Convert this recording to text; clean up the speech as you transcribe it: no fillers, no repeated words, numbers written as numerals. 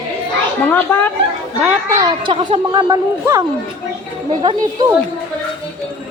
Mga bata, at saka sa mga manugang. May ganito.